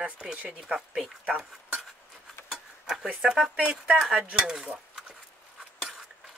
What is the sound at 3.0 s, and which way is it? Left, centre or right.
Speech, centre.